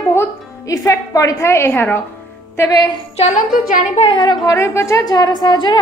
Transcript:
ବହୁତ ଇଫେକ୍ଟ ପଡ଼ିଥାଏ ଏହାର। ତେବେ ଚାଲନ୍ତୁ ଜାଣିବା ଏହାର ଘରୋଇ ଉପଚାର, ଯାହାର ସାହାଯ୍ୟରେ।